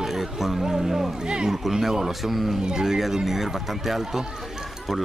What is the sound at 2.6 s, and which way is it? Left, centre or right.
Speech, centre.